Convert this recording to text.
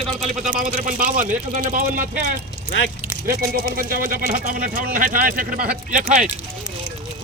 48, 50, 52, 53, 52, 1052 માં છે. 53, 54, 55, 56, 57, 58, 60, 61, 62, 61.